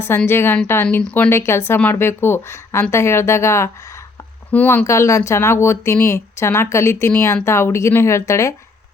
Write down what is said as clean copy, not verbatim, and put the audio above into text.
ಸಂಜೆ ಗಂಟ ನಿಂತ್ಕೊಂಡೇ ಕೆಲಸ ಮಾಡಬೇಕು ಅಂತ ಹೇಳಿದಾಗ, ಹ್ಞೂ ಅಂಕಲ್, ನಾನು ಚೆನ್ನಾಗಿ ಓದ್ತೀನಿ, ಚೆನ್ನಾಗಿ ಕಲಿತೀನಿ ಅಂತ ಆ ಹುಡುಗಿನೂ ಹೇಳ್ತಾಳೆ.